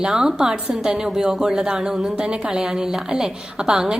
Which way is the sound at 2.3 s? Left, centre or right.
Right.